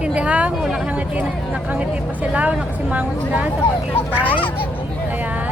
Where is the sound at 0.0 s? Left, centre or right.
Centre.